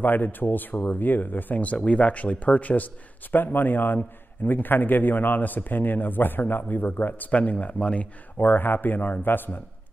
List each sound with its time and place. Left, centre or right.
0.0 s a man's voice: left